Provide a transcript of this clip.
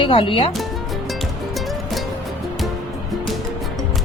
घालूया.